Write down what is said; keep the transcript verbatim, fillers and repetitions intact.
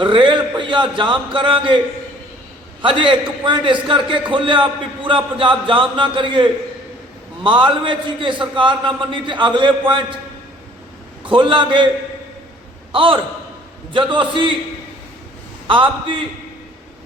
ریل پہیا جام کراں گے۔ ہجے اک پوائنٹ اس کر کے کھولیا وی پورا پنجاب جام نہ کریے۔ مالوے چ ہی جے سرکار نہ منی تے اگلے پوائنٹ کھولاں گے۔ اور جدوں اسیں آپ دی۔